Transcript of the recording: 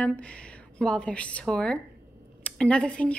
While they're sore. Another thing you